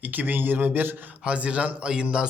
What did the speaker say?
2021 Haziran ayından.